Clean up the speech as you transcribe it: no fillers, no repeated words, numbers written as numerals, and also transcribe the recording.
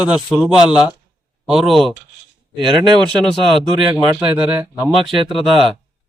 ಸುಲಭ ಅಲ್ಲ. ಅವರು ಎರಡನೇ ವರ್ಷನೂ ಸಹ ಅದ್ದೂರಿಯಾಗಿ ಮಾಡ್ತಾ ಇದ್ದಾರೆ. ನಮ್ಮ ಕ್ಷೇತ್ರದ.